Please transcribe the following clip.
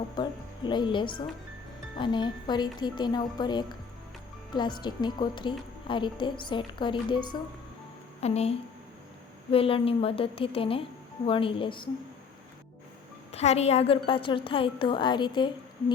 ઉપર લઈ લેશું અને ફરીથી તેના ઉપર એક પ્લાસ્ટિકની કોથળી આ રીતે સેટ કરી દેશું અને વેલણની મદદથી તેને વણી લેશું. થાળી આગળ પાછળ થાય તો આ રીતે.